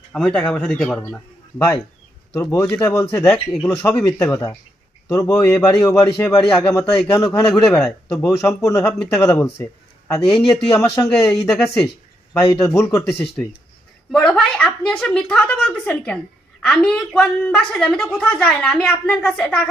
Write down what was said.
আমি টাকা পয়সা দিতে পারবো না। ভাই, তোর বউ যেটা বলছে দেখ, এগুলো সবই মিথ্যা কথা। তোর বউ এ বাড়ি ও বাড়ি সে বাড়ি আগামাতা এখানে ওখানে ঘুরে বেড়ায়। তোর বউ সম্পূর্ণ সব মিথ্যা কথা বলছে। আর এই নিয়ে তুই আমার সঙ্গে ই দেখাচ্ছিস, ভাই, এটা ভুল করতেছিস তুই। বড় ভাই, আপনি এসব মিথ্যা কথা বলতেছেন কেন? আমি কোন বাসায় যাই? আমি তো কোথাও যাই না। আমি আপনার কাছে টাকা।